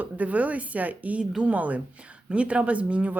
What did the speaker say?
Дивилися і думали, мені треба змінювати.